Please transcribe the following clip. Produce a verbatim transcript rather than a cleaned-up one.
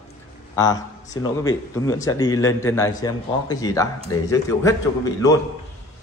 À, xin lỗi quý vị, Tuấn Nguyễn sẽ đi lên trên này xem có cái gì đã để giới thiệu hết cho quý vị luôn.